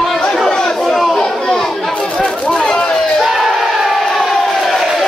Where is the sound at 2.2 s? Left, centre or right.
Centre.